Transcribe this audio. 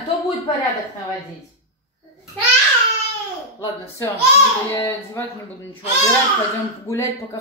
Кто будет порядок наводить? Ладно, все, буду я одевать, не буду ничего убирать. Пойдем погулять, пока.